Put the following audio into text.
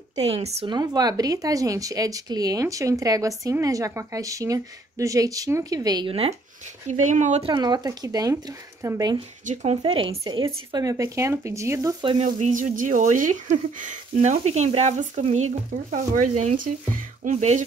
Intenso. Não vou abrir, tá, gente? É de cliente, eu entrego assim, né? Já com a caixinha do jeitinho que veio, né? E veio uma outra nota aqui dentro também de conferência. Esse foi meu pequeno pedido, foi meu vídeo de hoje. Não fiquem bravos comigo, por favor, gente. Um beijo.